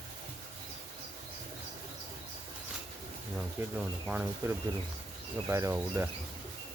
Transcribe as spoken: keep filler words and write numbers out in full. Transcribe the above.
કેટલું પાણી ઉપર ભર્યું, બહાર ઉડે.